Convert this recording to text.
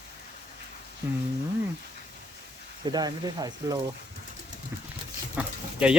เสียดายไม่ได้ถ่าย slow อย่า